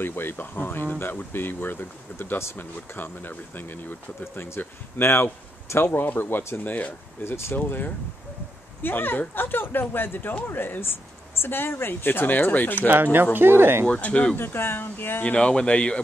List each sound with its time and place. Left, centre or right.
0.0 s speech: left
4.2 s speech: left
7.2 s speech: left
7.5 s speech: left
12.9 s speech: right
13.8 s speech: left
14.3 s speech: left
15.3 s speech: centre